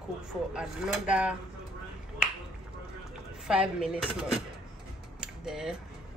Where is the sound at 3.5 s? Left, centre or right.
Centre.